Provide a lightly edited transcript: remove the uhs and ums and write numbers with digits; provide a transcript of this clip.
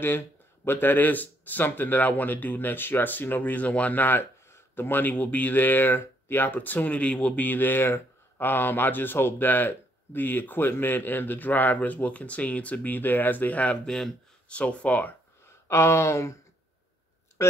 But that is something that I want to do next year. I see no reason why not. The money will be there. The opportunity will be there. I just hope that the equipment and the drivers will continue to be there as they have been so far.